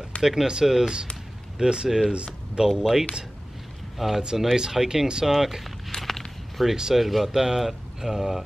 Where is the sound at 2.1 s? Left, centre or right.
Right.